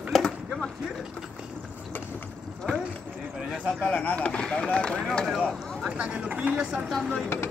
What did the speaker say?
¿Qué más quieres? ¿Sabes? Sí, pero yo salto a la nada, mi tabla conmigo no va. Hasta que lo pilles saltando y...